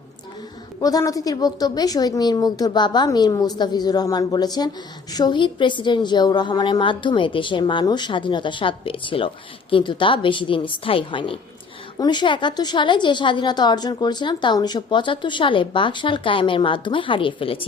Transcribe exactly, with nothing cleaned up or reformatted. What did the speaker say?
প্রধান অতিথির বক্তব্যে শহীদ মীর মুগ্ধর বাবা মীর মুস্তাফিজুর রহমান বলেছেন, শহীদ প্রেসিডেন্ট জিয়াউর রহমানের মাধ্যমে দেশের মানুষ স্বাধীনতা স্বাদ পেয়েছিল, কিন্তু তা বেশি দিন স্থায়ী হয়নি। উনিশশো একাত্তর সালে যে স্বাধীনতা অর্জন করেছিলাম, তা উনিশশো পঁচাত্তর সালে বাকশাল কায়েমের মাধ্যমে হারিয়ে ফেলেছি।